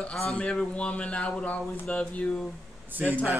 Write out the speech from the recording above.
I'm every woman. I would always love you. See, now.